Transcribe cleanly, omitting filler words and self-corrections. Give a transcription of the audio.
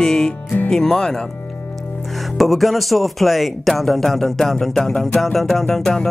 D, E minor. But we're going to sort of play down, down, down, down, down, down, down, down, down, down, down, down, down,